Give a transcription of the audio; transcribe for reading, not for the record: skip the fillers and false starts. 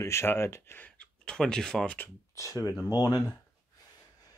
Shattered. It's 25 to 2 in the morning.